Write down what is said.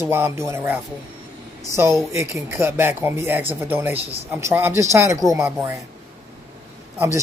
Why I'm doing a raffle, so it can cut back on me asking for donations. I'm just trying to grow my brand. I'm just